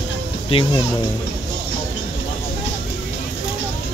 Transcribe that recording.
ປີ້ງຫູໝູ.